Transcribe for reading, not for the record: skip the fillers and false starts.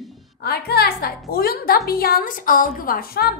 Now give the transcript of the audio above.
Arkadaşlar, oyunda bir yanlış algı var. Şu an